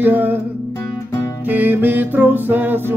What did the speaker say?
Que me trouxesse.